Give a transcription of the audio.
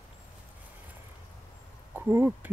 Köp.